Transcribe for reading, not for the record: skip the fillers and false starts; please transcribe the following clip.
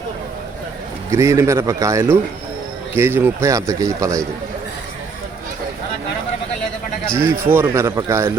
Green మిరపకాయలు KG 30, అర్ధ KG 15. G4 మిరపకాయలు.